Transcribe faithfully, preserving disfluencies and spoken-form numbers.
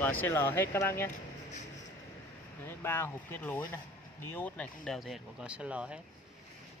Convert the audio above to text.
giê xê lờ hết các bác nhé. Đấy, ba hộp kết nối này, diode này cũng đều thể hiện của giê xê lờ hết.